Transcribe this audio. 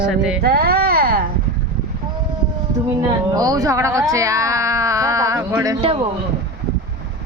সাথে। তুমি না। ও ঝগড়া করছে আ করে। তিনটা বউ।